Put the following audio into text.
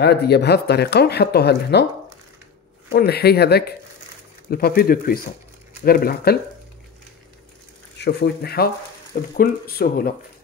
عادية بهذه الطريقة، ونحطوها لهنا ونحي هذاك ال papier de cuisson غير بالعقل. شوفوا يتنحى بكل سهولة.